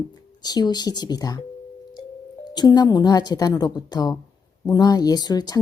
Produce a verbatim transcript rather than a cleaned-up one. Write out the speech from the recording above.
치유 시집이다. 충남문화재단으로부터 문화예술